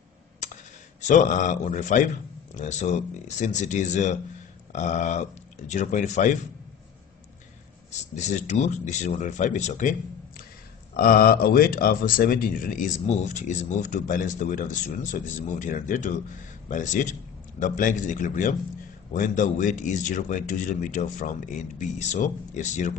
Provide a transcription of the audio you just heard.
So 105. So since it is 0.5, this is 2, this is 1.5, it's okay. A weight of 70 Newton is moved to balance the weight of the student. So this is moved here and there to balance it. The plank is in equilibrium when the weight is 0.20 meter from end B. So it's 0.